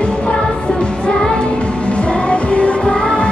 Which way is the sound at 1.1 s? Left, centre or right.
Left.